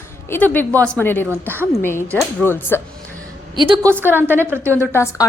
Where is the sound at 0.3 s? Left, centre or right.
Left.